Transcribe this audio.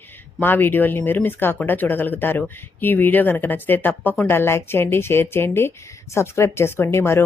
మా వీడియోల్ని మీరు మిస్ కాకుండా చూడగలుగుతారు. ఈ వీడియో కనుక నచ్చితే తప్పకుండా లైక్ చేయండి, షేర్ చేయండి, సబ్స్క్రైబ్ చేసుకోండి. మరో